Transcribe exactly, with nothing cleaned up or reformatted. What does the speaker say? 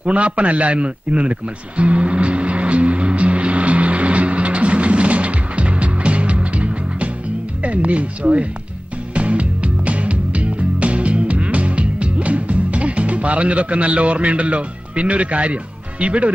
കുണാപ്പനല്ല എന്ന് ഇന്ന് നിനക്ക് മനസ്സിലാവും. എന്റെ ഈശോയെ. പറഞ്ഞതൊക്കെ നല്ല ഓർമ്മയുണ്ടല്ലോ. പിന്നെ ഒരു കാര്യം, ഇവിടെ.